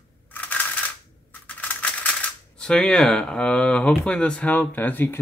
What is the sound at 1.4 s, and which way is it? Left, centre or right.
Speech, left.